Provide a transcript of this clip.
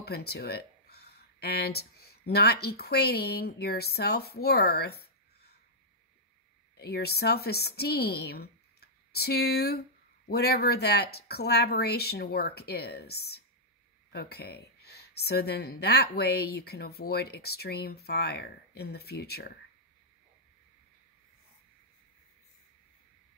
Open to it and not equating your self-worth, your self-esteem to whatever that collaboration work is. Okay, so then that way you can avoid extreme fire in the future.